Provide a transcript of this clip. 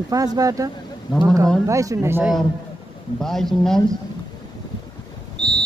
5बाट 22-19 है। 22-19।